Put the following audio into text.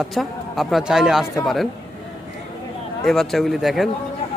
বাচ্চা, আপনারা চাইলে আসতে পারেন। এই বাচ্চাগুলি দেখেন।